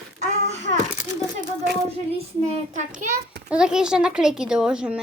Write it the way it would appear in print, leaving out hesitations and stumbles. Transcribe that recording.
Aha, i do tego dołożyliśmy takie. No takie jeszcze naklejki dołożymy.